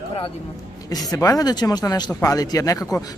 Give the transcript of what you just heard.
Radimo. Jesi se bojala da će možda nešto faliti? Jer nekako